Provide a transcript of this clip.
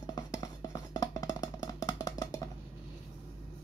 (no speech)